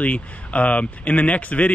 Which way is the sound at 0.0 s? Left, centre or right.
Left.